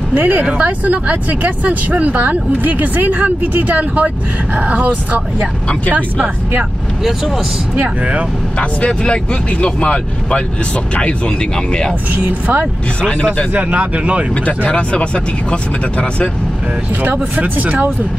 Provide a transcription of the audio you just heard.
Nee, du weißt du noch, als wir gestern schwimmen waren und wir gesehen haben, wie die dann heute Haus drauf. Ja, am Campingplatz. Das war, ja. Ja, sowas. Ja. Ja, ja. Das wäre vielleicht wirklich nochmal, weil ist doch geil, so ein Ding am Meer. Auf jeden Fall. Dieses eine das ist ja nagelneu. Mit der Terrasse, was hat die gekostet mit der Terrasse? Ich glaube 40.000.